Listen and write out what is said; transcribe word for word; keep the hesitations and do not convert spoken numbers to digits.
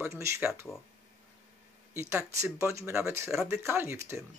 Bądźmy światło. I tacy bądźmy nawet radykalni w tym.